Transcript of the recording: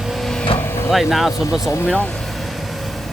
ไร่นาส่วนผสมพี่น้อง